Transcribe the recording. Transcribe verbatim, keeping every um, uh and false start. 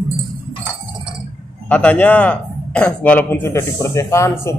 Katanya walaupun sudah dibersihkan,